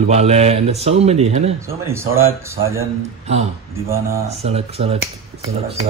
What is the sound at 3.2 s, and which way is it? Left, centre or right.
A man's voice, right.